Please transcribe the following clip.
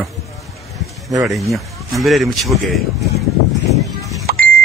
Mwebale nnyo. Embeera eri mu kibuga eyo.